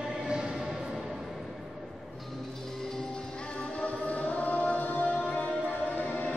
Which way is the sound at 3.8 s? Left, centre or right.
Left.